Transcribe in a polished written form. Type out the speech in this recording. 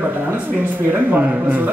ബട്ടണാണ്. Spin സ്പീഡും water.